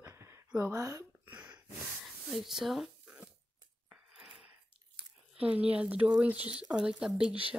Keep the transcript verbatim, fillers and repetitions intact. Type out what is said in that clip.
robot, like so. And yeah, the door wings just are like that big shell.